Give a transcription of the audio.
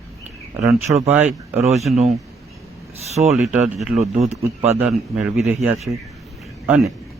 રણછોડભાઈ રોજનું 100 લીટર જેટલું દૂધ ઉત્પાદન મેળવી રહ્યા છે અને